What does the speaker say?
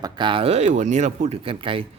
ปากกาเอ้ยวันนี้เราพูดถึงกรรไกร